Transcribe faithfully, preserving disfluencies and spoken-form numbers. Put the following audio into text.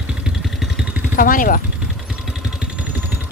เข้ามานี่บ่